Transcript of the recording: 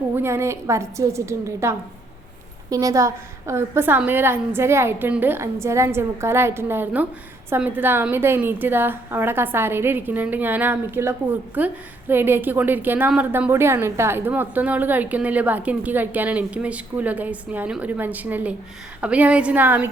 പൂ ഞാൻ വരച്ച് വെച്ചിട്ടുണ്ട് കേട്ടോ. പിന്നെ ഇതാ ഇപ്പോൾ സമയം ഒരു 5:30 ആയിട്ടുണ്ട്. 5:30 5:45 ആയിട്ടുണ്ടായിരുന്നു. സമയത്ത് ഇതാ ആമി ഇതാ എണീറ്റ് ഇതാ അവിടെ കസാരയിൽ ഇരിക്കുന്നുണ്ട്. ഞാൻ ആമിക്കുള്ള കുറുക്ക് റെഡിയാക്കിക്കൊണ്ടിരിക്കുകയാണ്. അമൃതം പൊടിയാണ് കേട്ടോ. ഇത് മൊത്തം നമ്മൾ കഴിക്കുന്നില്ല, ബാക്കി എനിക്ക് കഴിക്കാനാണ്. എനിക്ക് വിശക്കൂലോ ഗൈസ്, ഞാനും ഒരു മനുഷ്യനല്ലേ. അപ്പോൾ ഞാൻ വിചാരിച്ചു ആമിക്ക്.